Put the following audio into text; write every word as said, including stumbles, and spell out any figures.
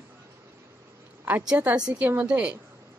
आजच्या तासिकेमध्ये.